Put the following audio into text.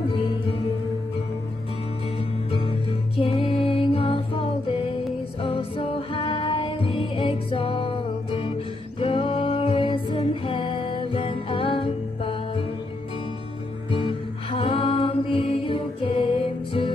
We. King of all days, oh so highly exalted, glorious in heaven above. Humbly you came to